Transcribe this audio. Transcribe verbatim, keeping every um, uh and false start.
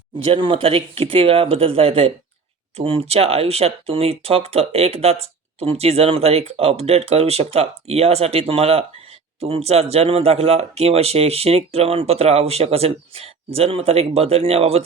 जन्मतारीख किती वेळा बदलता येते? तुमच्या आयुष्यात तुम्ही फक्त एकदाच तुमची जन्मतारीख अपडेट करू शकता. यासाठी तुम्हाला तुमचा जन्म दाखला किंवा शैक्षणिक प्रमाणपत्र आवश्यक असेल. जन्मतारीख बदलण्याबाबत.